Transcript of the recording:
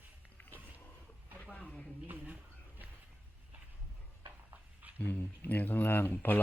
ก็กว้างมาถึงนี่นะ เนี่ยข้างล่างพอเรา